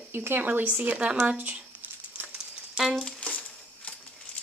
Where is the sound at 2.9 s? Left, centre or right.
Left.